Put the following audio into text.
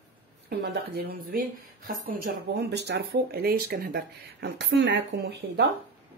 المذاق ديالهم زوين، خاصكم تجربوهم باش تعرفوا علاش كنهضر. غنقسم معكم وحيده.